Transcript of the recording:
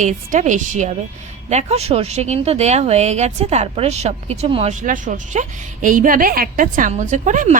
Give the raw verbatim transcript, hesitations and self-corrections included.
টেস্টটা বেশি হবে। দেখো সর্ষে কিন্তু দেয়া হয়ে গেছে। তারপরে সব কিছু মশলা সর্ষে এইভাবে একটা চামচে করে।